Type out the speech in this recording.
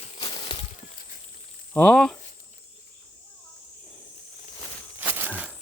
어?